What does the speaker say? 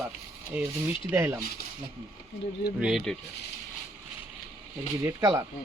এই মিষ্টি দেখাইলাম নাকি? রেড। এটা। এটা কি রেড কালার?